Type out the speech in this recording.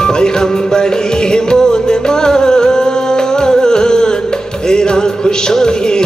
پیغمبری ایمان من ایرا کشایی.